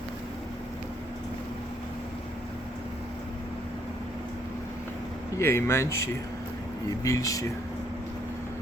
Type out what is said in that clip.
Є і менші, і більші.